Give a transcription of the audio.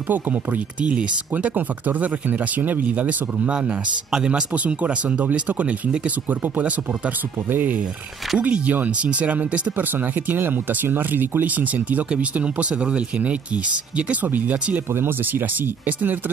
Como proyectiles, cuenta con factor de regeneración y habilidades sobrehumanas. Además posee un corazón doble, esto con el fin de que su cuerpo pueda soportar su poder. Ugly John, sinceramente este personaje tiene la mutación más ridícula y sin sentido que he visto en un poseedor del Gen X, ya que su habilidad, si le podemos decir así, es tener tres